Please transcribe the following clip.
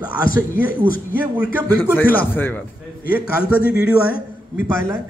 तर असं ये उनके बिलकुल खिलाफ. सही बात. हे कालचा जे व्हिडिओ आहे, मी पाहिलाय.